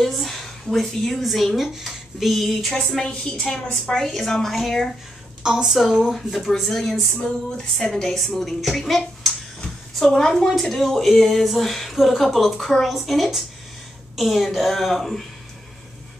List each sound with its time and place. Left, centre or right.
0.0 s a woman's voice: centre
5.4 s speech: centre
6.1 s a woman's voice: centre
7.2 s a sound: centre
7.7 s a woman's voice: centre